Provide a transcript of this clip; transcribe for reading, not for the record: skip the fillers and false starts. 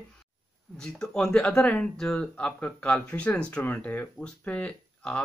जी। तो on the other and जो आपका Karl Fisher instrument है उस पर आप।